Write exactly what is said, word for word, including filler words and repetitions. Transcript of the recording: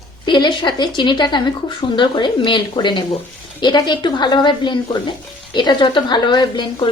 তেলের সাথে চিনিটাকে আমি খুব সুন্দর করে মেল্ট করে নেব। এটাকে একটু ভালোভাবে ব্লেন্ড করবেন। এটা যত ভালোভাবে ব্লেন্ড করবেন।